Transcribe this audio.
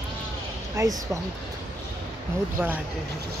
Guys बहुत बहुत बड़ा है।